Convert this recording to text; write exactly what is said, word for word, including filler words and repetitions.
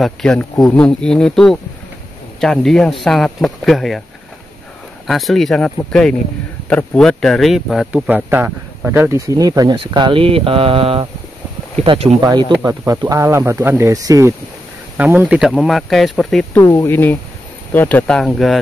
Bagian gunung ini tuh candi yang sangat megah ya. Asli sangat megah ini, terbuat dari batu bata. Padahal di sini banyak sekali uh, kita jumpai itu batu-batu alam, batu andesit. Namun tidak memakai seperti itu. Ini tuh ada tangga.